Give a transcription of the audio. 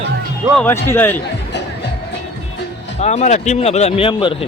જો વસ્તી દાયરી, આ અમારા ટીમના બધા મેમ્બર છે.